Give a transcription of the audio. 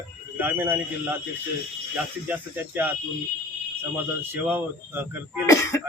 ग्रामीण आणि जिल्हा अध्यक्ष जास्तीत जास्त त्यांच्या हातून समाजात सेवा करतील.